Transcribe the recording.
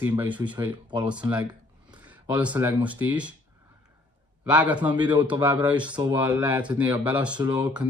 Címbe is, úgyhogy valószínűleg most is. Vágatlan videó továbbra is, szóval lehet, hogy néha belassulok.